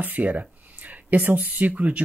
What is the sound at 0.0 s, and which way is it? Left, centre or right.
Speech, right.